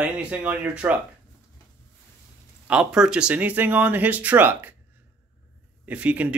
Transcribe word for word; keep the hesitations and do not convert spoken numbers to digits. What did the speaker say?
Anything on your truck. I'll purchase anything on his truck if he can do.